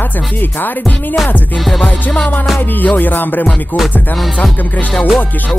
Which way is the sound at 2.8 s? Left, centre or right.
Left.